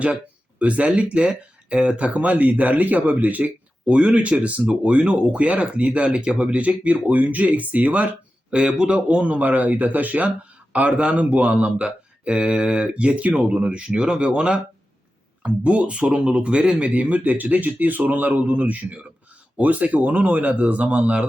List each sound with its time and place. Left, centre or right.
0.6 s speech: right
1.1 s speech: right
3.9 s speech: right
8.4 s speech: right
11.8 s speech: right
16.9 s speech: right